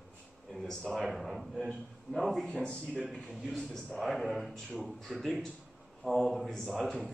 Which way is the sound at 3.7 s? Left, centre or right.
Centre.